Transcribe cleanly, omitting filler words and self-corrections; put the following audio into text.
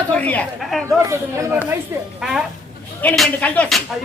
சொல்றிய? தோசை எனக்கு ஒரு நைஸ். எனக்கு ரெண்டு கல் தோசை.